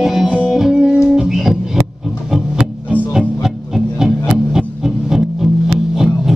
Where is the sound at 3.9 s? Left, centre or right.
Centre.